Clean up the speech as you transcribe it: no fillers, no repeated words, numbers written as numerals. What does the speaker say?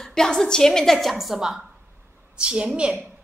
表示前面在讲什么？前面。